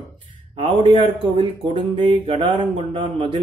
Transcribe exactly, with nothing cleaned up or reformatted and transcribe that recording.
Avudaiyar Kovil Kodungai Kadarangondan Mathil.